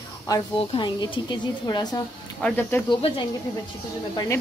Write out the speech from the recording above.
और वो खाएंगे, ठीक है जी, थोड़ा सा। और जब तक 2 बज जाएंगे फिर बच्ची को जो मैं पढ़ने।